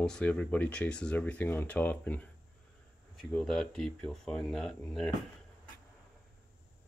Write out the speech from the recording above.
Mostly everybody chases everything on top, and if you go that deep, you'll find that in there.